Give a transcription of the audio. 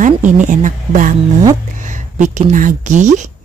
Ini enak banget, bikin nagih.